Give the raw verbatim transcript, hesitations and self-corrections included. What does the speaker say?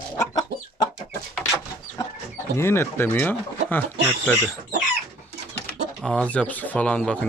Niye netlemiyor? Heh, netledi. Ağız yapısı falan bakın.